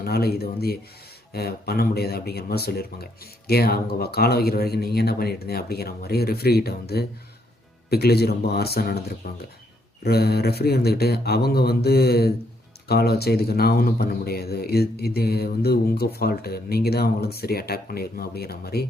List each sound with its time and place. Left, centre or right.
0.0 s speech: left